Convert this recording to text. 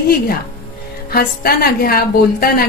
घ्या, हसताना घ्या, बोलताना.